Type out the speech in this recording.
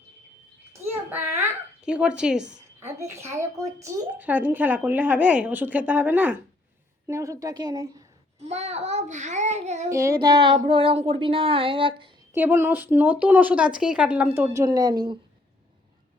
কি মা? কি করছিস? আমি খেলা করছি। সারাদিন খেলা করলে হবে? ওষুধ খেতে হবে না? নে, ওষুধটা খেয়ে নে। মা, আমার ভালো লাগে। এটা অভ্র, এরকম করবি না। এরা কেবল নতুন ওষুধ আজকেই কাটলাম তোর জন্যে আমি।